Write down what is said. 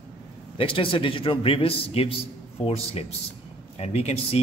The extensor digitorum brevis gives 4 slips, and we can see